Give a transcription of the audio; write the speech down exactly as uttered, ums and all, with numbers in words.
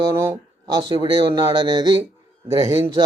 ఆ శివుడే ఉన్నాడనేది గ్రహించాలి.